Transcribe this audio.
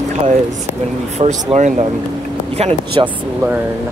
Because when we first learn them, you kind of just learn.